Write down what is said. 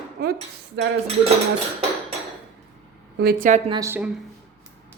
От зараз буде у нас летять наші.